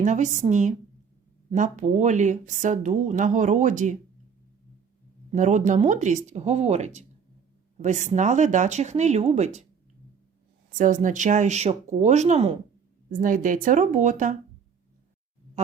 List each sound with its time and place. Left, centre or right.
0.0 s a woman's voice: right
5.3 s a woman's voice: right
10.8 s a woman's voice: right